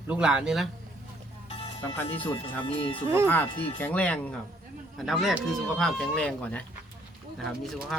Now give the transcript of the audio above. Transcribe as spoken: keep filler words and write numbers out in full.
ลูกหลานนี่นะ สำคัญที่สุดนะครับมีสุขภาพที่แข็งแรงครับ อันดับแรกคือสุขภาพแข็งแรงก่อนนะ นะครับมีสุขภาพ